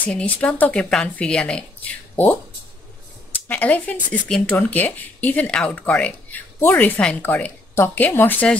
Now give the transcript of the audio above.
নিষ্প্রাণ ত্বকে প্রাণ ফিরিয়ে আনে ও এলিফেন্ট স্কিন টোনকে ইভেন আউট করে, পোর রিফাইন করে, ত্বকে ময়শ্চারাইজ।